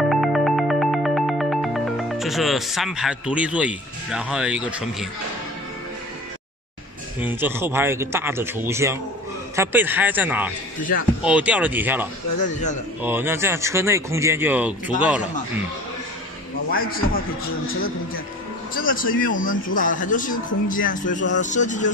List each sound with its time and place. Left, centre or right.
0.1 s music: centre
7.2 s speech: centre
16.7 s speech: left
18.8 s speech: left